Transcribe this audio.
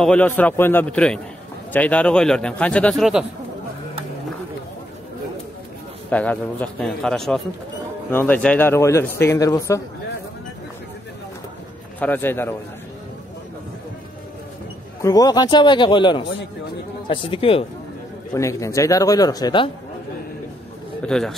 Койлор сурап коеюн да бүтүрөйүн. Жайдары койлордон канчадан сурап атасыз? Так, азыр бул жактан карашып алсын. Мындай жайдары койлор издегендер болсо, кара жайдары койлор. Круговой канча, байке, койлоруңуз? 12, 12. А сиздикиби? 12ден. Жайдары койлор окшойт, а? Өтө жакшы.